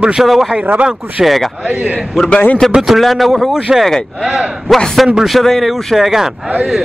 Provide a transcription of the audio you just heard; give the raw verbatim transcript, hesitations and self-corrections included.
Bulshada waxay rabaan ku sheega. Warbaahinta Puntlandna wuxuu u sheegay wax san bulshada inay u sheegaan.